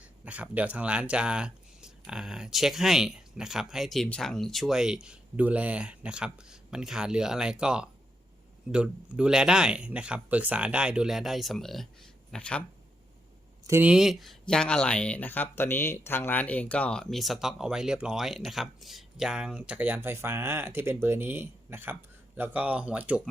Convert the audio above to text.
นะครับ เดี๋ยวทางร้านจะ เช็คให้นะครับ ให้ทีมช่างช่วยดูแลนะครับ มันขาดเหลืออะไรก็ ดูแลได้นะครับ ปรึกษาได้ดูแลได้เสมอนะครับ ทีนี้ยางอะไหล่นะครับ ตอนนี้ทางร้านเองก็มีสต็อกเอาไว้เรียบร้อยนะครับ ยางจักรยานไฟฟ้าที่เป็นเบอร์นี้นะครับ แล้วก็หัวจุก